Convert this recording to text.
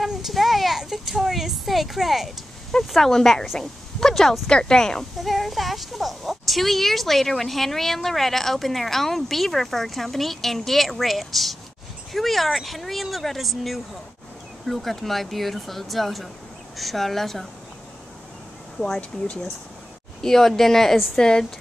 Today at Victoria's Secret. That's so embarrassing. Put your skirt down. They're very fashionable. 2 years later, when Henry and Loretta open their own beaver fur company and get rich. Here we are at Henry and Loretta's new home. Look at my beautiful daughter, Charletta. Quite beauteous. Your dinner is served.